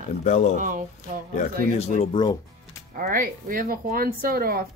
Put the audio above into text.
And Bello. Oh, yeah, Acuña's little bro. All right, we have a Juan Soto off.